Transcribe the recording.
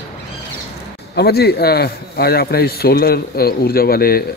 अमर जी, आज आपने इस सोलर ऊर्जा वाले।